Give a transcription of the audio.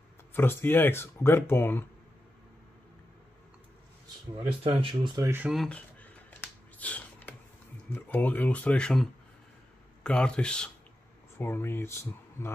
First EX, Ogerpon. It's a very strange illustration. It's the old illustration card is, for me, it's